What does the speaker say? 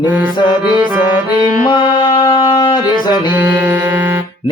ని సరి సరి మారి సని.